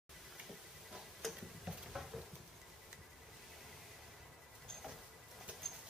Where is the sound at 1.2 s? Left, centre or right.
Centre.